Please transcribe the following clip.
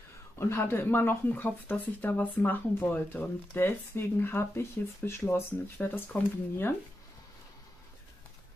Und hatte immer noch im Kopf, dass ich da was machen wollte. Und deswegen habe ich jetzt beschlossen, ich werde das kombinieren.